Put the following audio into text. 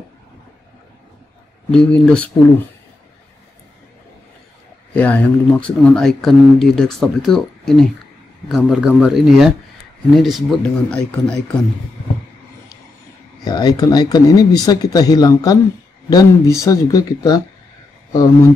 di Windows 10. Ya, yang dimaksud dengan icon di desktop itu ini, gambar-gambar ini ya. Ini disebut dengan icon-icon. Ya, icon-icon ini bisa kita hilangkan dan bisa juga kita